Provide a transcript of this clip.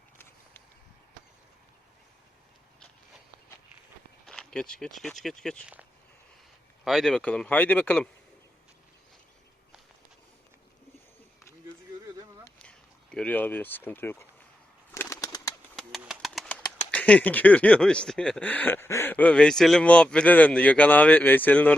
Geç geç geç geç geç. Haydi bakalım. Haydi bakalım. Bunun gözü görüyor değil mi lan? Görüyor abi, sıkıntı yok. Görüyormuş diye. Bu Veysel'in muhabbete döndü. Gökhan abi Veysel'in orada.